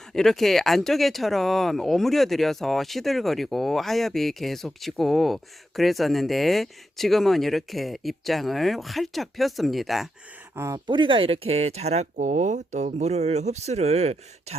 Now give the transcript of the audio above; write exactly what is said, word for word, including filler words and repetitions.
이렇게 안쪽에처럼 오므려 들여서 시들거리고 하엽이 계속 지고 그랬었는데 지금은 이렇게 잎장을 활짝 폈습니다. 어, 뿌리가 이렇게 자랐고 또 물을 흡수를 잘.